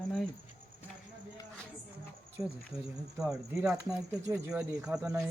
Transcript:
નહીં. ચો જતો રહ્યો? તો અડધી રાતના એક તો ચો જેવા દેખાતો નહીં.